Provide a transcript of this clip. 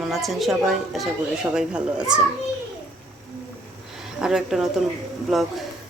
কেমন আছেন সবাই? আশা করি সবাই ভালো আছেন। আরও একটা নতুন ব্লগ।